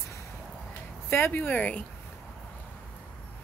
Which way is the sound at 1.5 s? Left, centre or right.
Centre.